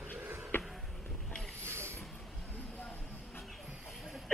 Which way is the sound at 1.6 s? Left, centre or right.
Right.